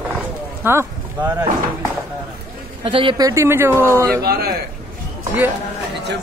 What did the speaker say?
हाँ 12, 24, 18। अच्छा, ये पेटी में जो ये 12 है। ये।